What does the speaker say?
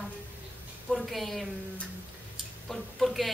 Porque.